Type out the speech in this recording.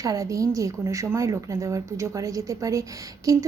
সারাদিন যে কোনো সময় লোকনাথ বাবার পুজো করা যেতে পারে, কিন্তু।